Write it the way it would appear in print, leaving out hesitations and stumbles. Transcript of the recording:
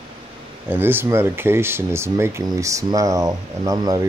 And this medication is making me smile, and I'm not